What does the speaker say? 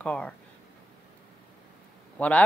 car. What I